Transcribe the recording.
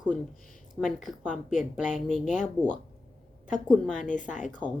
คุณ มันคือความเปลี่ยนแปลงในแง่บวก ถ้าคุณมาในสายของ